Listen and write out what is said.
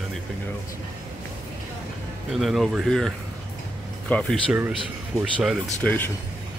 Anything else. And then over here, coffee service, four-sided station.